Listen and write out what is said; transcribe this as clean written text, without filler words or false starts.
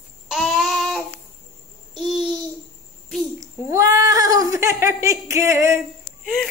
F E P. Wow, very good.